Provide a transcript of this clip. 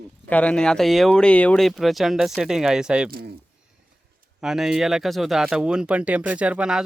कारण आता एवढी एवढी प्रचंड सेटिंग आहे साहेब. आणि याला कसं होतं, आता ऊन पण, टेम्परेचर पण.